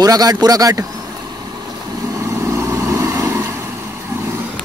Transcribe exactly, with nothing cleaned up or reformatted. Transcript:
पूरा काट, पूरा काट।